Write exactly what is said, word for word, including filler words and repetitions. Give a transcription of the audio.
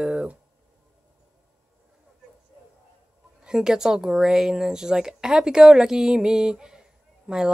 Who gets all gray and then she's like, happy go lucky me. My